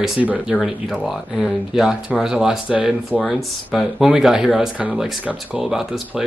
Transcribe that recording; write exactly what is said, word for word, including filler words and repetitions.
But you're gonna eat a lot. And yeah, tomorrow's our last day in Florence. But when we got here, I was kind of like skeptical about this place.